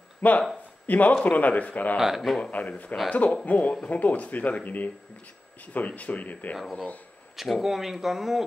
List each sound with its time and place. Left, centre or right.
0.2 s a man's voice: left
2.0 s speech: centre
2.6 s speech: left
7.3 s speech: centre